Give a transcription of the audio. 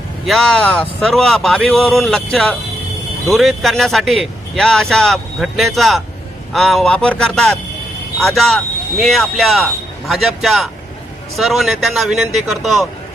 या सर्व बाबीवरून लक्ष दूरित करण्यासाठी या अशा घटनेचा वापर करतात. आता मी आपल्या भाजपच्या सर्व नेत्यांना विनंती करतो.